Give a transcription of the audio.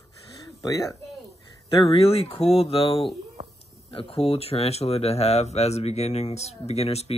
But yeah, they're really cool though. A cool tarantula to have as a beginner species.